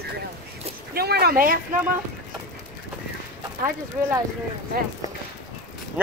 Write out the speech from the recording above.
You don't wear no mask no more? I just realized you don't wear a mask no more.